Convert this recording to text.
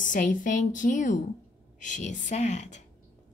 Say thank you, she said.